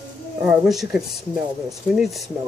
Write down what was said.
Oh, I wish you could smell this. We need smell.